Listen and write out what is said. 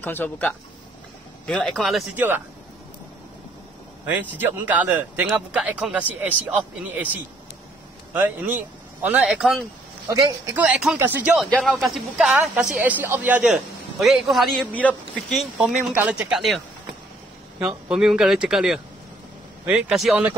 Aircon sudah buka. Tengok aircon ada sejuk tak? Eh, sejuk pun ada. Tengah buka aircon, kasih AC off, ini AC. Eh, ini owner aircon. Okey, itu aircon kasih sejuk, jangan kasih buka ah, kasih AC off dia aja. Okey, itu hari bila bikin, pomen pun kalau cakap dia. Tengok, pomen pun kalau cakap dia. Okey, kasih owner.